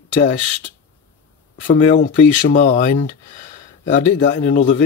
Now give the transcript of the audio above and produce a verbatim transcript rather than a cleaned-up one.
test for my own peace of mind. I did that in another video.